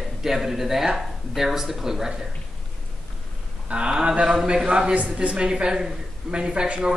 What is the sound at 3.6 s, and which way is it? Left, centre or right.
A man's voice, right.